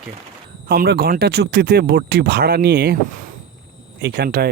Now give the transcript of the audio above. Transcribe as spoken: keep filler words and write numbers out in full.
আমরা ঘন্টা চুক্তিতে বোটটি ভাড়া নিয়ে এখানটায়।